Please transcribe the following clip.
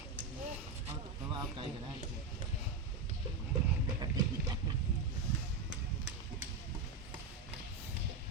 เอาแต่ว่าเอาไกลก็ได้